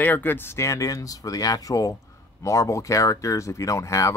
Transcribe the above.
They are good stand-ins for the actual Marvel characters if you don't have